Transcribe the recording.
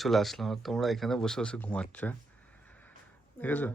চলে আসলাম, আর তোমরা এখানে বসে বসে ঘুমাচ্ছ, ঠিক আছে?